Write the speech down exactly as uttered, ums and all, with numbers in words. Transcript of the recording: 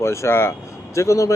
পয়সা। যে কোনো।